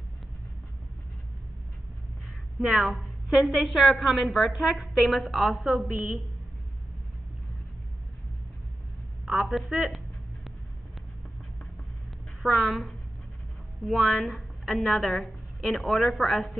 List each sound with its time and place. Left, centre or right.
2.7 s a woman's voice: centre
5.9 s a woman's voice: right
9.2 s a woman's voice: centre
9.8 s a sound: centre
12.4 s a woman's voice: centre